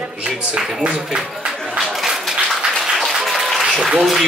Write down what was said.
Жить с этой музыкой еще долгие.